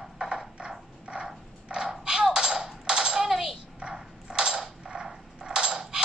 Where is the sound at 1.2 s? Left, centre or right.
Centre.